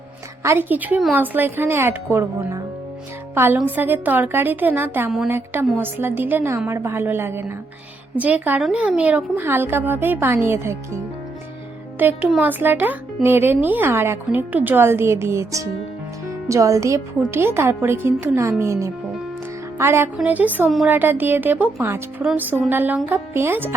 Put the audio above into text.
আর কিছুই মশলা এখানে অ্যাড করব না। পালং শাকের তরকারিতে না তেমন একটা মশলা দিলে না আমার ভালো লাগে না, যে কারণে আমি এরকম হালকাভাবেই বানিয়ে থাকি। তো একটু মশলাটা নেড়ে নিয়ে আর এখন একটু জল দিয়ে দিয়েছি। জল দিয়ে ফুটিয়ে তারপরে কিন্তু নামিয়ে নেব। আর এখন এই যে সমুড়াটা দিয়ে দেব, 5 ফোড়ন শুকনা লঙ্কা, পেঁয়াজ।